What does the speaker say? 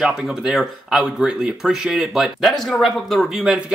Shopping over there, I would greatly appreciate it. But that is going to wrap up the review, man. If you